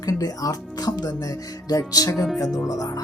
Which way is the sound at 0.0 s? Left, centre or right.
Left.